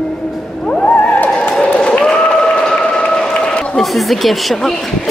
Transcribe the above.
This is the gift shop.